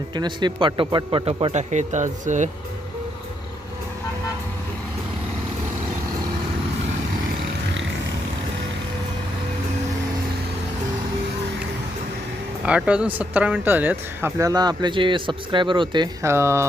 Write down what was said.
Continuously पाठोपाठ पाठोपाठ आहेत आज. 8 वाजून 17 मिनटं झाले आहेत. आपल्याला आपले जे सबस्क्रायबर होते.